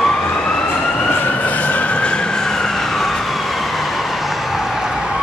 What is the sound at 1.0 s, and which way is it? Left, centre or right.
Emergency vehicle, left.